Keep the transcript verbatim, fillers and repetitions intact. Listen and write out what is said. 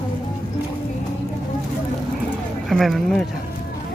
ทำไมมันมืดอ่ะ?